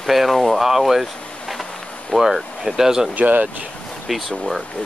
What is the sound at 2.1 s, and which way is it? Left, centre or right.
Speech, centre.